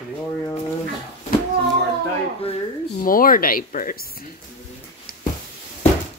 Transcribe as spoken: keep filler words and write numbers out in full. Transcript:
The Oreos. Some more diapers. More diapers.